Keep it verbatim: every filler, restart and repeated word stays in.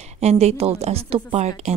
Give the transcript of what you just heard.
And they told us to park and